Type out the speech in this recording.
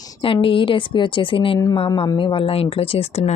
And ఈ recipe వచ్చేసి నేను మా మమ్మీ వాళ్ళ ఇంట్లో చేస్తున్నాను.